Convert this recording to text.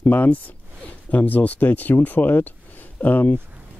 months, so stay tuned for it.